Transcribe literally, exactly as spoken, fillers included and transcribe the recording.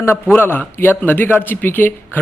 पूर आला. यात नदीकाठची पिके.